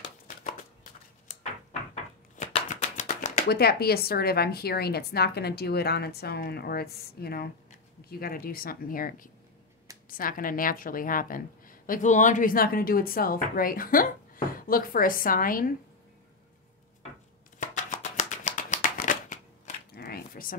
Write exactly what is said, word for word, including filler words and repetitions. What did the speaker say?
With that be assertive, I'm hearing it's not gonna do it on its own, or it's, you know, you gotta do something here. It's not gonna naturally happen. Like the laundry's not gonna do itself, right? Look for a sign. All right, for some.